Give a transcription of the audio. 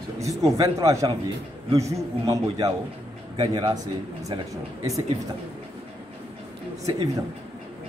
Jusqu'au 23 janvier, le jour où Mame Boye Diao gagnera ces élections. Et c'est évident. C'est évident.